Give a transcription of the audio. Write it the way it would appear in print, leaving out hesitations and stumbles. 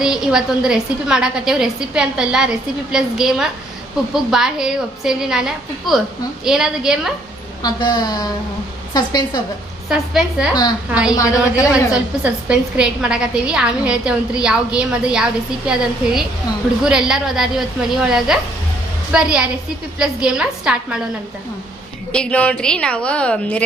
ಇವತ್ತೊಂದು recipe ಮಾಡಾಕತ್ತೇವ್. Recipe ಅಂತಲ್ಲ, recipe plus game. ಪುಪ್ಪುಗ್ ಬಾ ಹೇಳಿ ಒಪ್ಸೇನ್ರಿ ನಾನು. ಪುಪ್ಪು, ಏನದು ಗೇಮ್? ಅದ ಸಸ್ಪೆನ್ಸ್ ಅದ. ಸಸ್ಪೆನ್ಸ್. ಅದು ಈಗ ನೋಡ್ರಿ, ಒಂದ್ ಸ್ವಲ್ಪ ಸಸ್ಪೆನ್ಸ್ ಕ್ರಿಯೇಟ್ ಮಾಡಾಕತ್ತೀವಿ. ಆಮೇಲೆ ಹೇಳ್ತೇವಂತ್ರಿ ಯಾವ ಗೇಮ್ ಅದು, ಯಾವ ರೆಸಿಪಿ ಅದ ಅಂತ ಹೇಳಿ. ಹುಡುಗರು ಎಲ್ಲಾರು ಅದಾರಿ ಇವತ್ತು ಮನಿಯೊಳಗ. ಬರ್ರಿ, ಆ ರೆಸಿಪಿ ಪ್ಲಸ್ ಗೇಮ್ನ ಸ್ಟಾರ್ಟ್ ಮಾಡೋಣಂತ. ಈಗ ನೋಡ್ರಿ, ನಾವು.